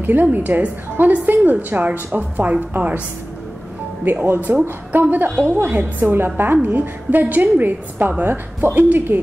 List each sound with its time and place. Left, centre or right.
0.0 s a woman's voice: right
4.0 s a woman's voice: right